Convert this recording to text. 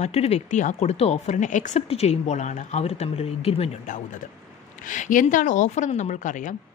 മറ്റൊരു വ്യക്തി ആ കൊടുത്ത ഓഫറിനെ അക്സെപ്റ്റ് ചെയ്യുമ്പോഴാണ് അവർ തമ്മിലൊരു എഗ്രിമെന്റ് ഉണ്ടാകുന്നത്. എന്താണ് ഓഫർ എന്ന് നമ്മൾക്കറിയാം.